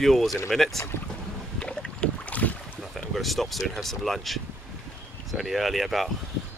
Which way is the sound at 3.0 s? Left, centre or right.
Centre.